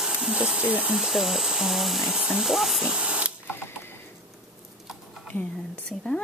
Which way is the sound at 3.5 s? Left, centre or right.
Left.